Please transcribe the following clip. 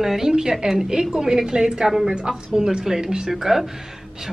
Een riempje en ik kom in een kleedkamer met 800 kledingstukken. Zo.